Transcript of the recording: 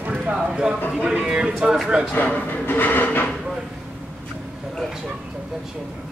Feet in the air, toes flex down. Tuck that chin, tuck that chin.